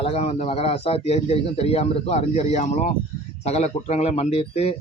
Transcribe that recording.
அழகாக வந்த மகராசா தெரிஞ்சிருக்கும் தெரியாமல் இருக்கும் அறிஞ்சறியாமலும் சகல குற்றங்களை மன்னித்து.